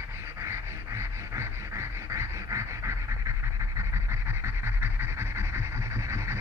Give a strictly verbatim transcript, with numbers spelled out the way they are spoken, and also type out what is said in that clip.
(no speech)